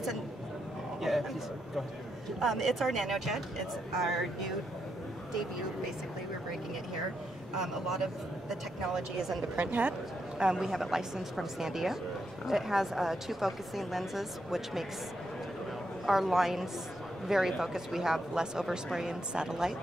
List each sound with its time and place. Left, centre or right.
2.4 s speech: centre
7.5 s speech: centre
9.7 s speech: right
10.4 s speech: centre
16.1 s speech: centre